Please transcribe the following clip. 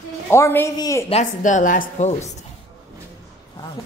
Or maybe that's the last post.